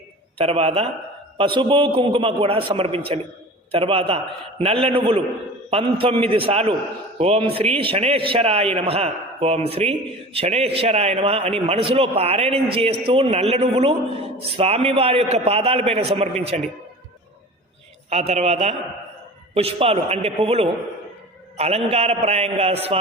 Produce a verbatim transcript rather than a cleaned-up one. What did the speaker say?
తర్వాత పసుపు కుంకుమ కూడా సమర్పించండి. తర్వాత నల్ల నువ్వులు పంతొమ్మిది సార్లు ఓం శ్రీ శనేశ్వరాయ నమః, ఓం శ్రీ శనేశ్వరాయ నమః అని మనసులో పారాయణం చేస్తూ నల్ల నువ్వులు స్వామివారి యొక్క పాదాలపైన సమర్పించండి. ఆ తర్వాత పుష్పాలు అంటే పువ్వులు అలంకారప్రాయంగా స్వా.